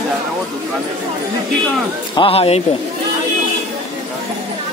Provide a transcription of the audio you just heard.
हाँ हाँ यहीं पे।